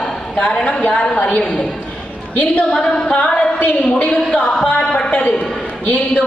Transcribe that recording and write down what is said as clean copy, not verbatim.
காரணம் யாரும் அறியவில்லை. இந்து மதம் காலத்தின் முடிவுக்கு அப்பாற்பட்டது. இந்து